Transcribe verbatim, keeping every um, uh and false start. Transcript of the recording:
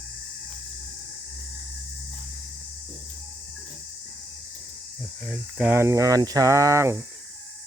อาหารการงานช้าง